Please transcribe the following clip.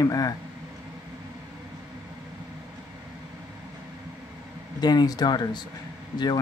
Danny's daughters, Jill.